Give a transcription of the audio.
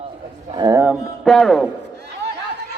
13।